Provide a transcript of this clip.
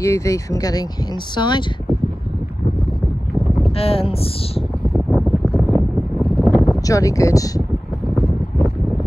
UV from getting inside. And jolly good.